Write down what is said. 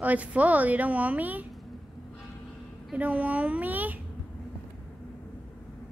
Oh, it's full. You don't want me? You don't want me?